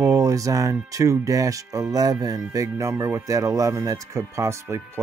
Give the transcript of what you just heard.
Is on 2-11. Big number with that 11 that could possibly play.